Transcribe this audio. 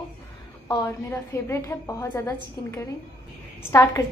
और मेरा फेवरेट है बहुत ज़्यादा chicken curry. Start करते।